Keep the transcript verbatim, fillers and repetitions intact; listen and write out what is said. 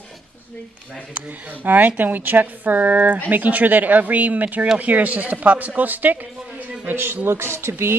All right, then we check for making sure that every material here is just a popsicle stick, which looks to be.